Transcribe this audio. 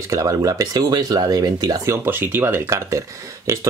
Es que la válvula PCV es la de ventilación positiva del cárter. Esto